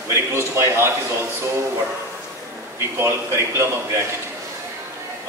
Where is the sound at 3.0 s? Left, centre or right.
Right.